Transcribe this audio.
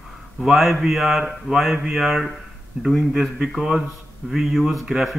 Why we are doing this? Because we use